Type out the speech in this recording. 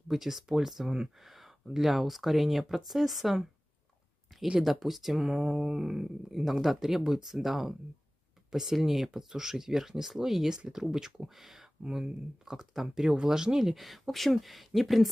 быть использован для ускорения процесса. Или, допустим, иногда требуется, да, посильнее подсушить верхний слой, если трубочку мы как-то там переувлажнили. В общем, не принципиально.